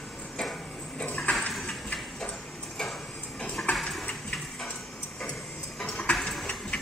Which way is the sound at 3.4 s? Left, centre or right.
Centre.